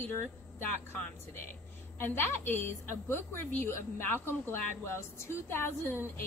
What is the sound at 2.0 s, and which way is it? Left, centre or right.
A woman's voice, left.